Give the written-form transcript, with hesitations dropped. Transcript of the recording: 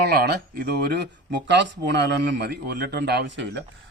ഇത് ഒരു 3/4 സ്പൂൺ ആയാലും മതി, 1 ലിറ്ററിന്റെ ആവശ്യമില്ല.